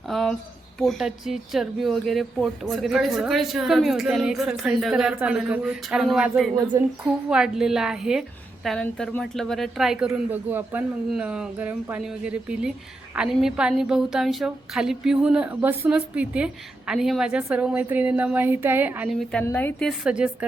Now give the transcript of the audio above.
पोटाची चरबी वगैरे, पोट वगैरे थोडं सकाळी सकाळी चेहरा कमी होते आणि धुतल्यानंतर एक्सरसाइज करायला चालू कर, कारण माझं वजन खूप वाढलेलं आहे. त्यानंतर म्हटलं बरं ट्राय करून बघू आपण. मग गरम पाणी वगैरे पिली आणि मी पाणी बहुतांश खाली पिहून बसूनच पिते आणि हे माझ्या सर्व मैत्रिणींना माहीत आहे आणि मी त्यांनाही तेच सजेस्ट.